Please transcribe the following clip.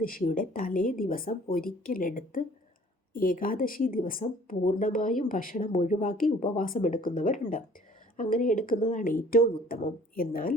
ഏകാദശിയുടെ തലേ ദിവസം ഒരിക്കലെടുത്ത് ഏകാദശി ദിവസം പൂർണ്ണമായും ഭക്ഷണം ഒഴിവാക്കി ഉപവാസമെടുക്കുന്നവരുണ്ട്. അങ്ങനെ എടുക്കുന്നതാണ് ഏറ്റവും ഉത്തമം. എന്നാൽ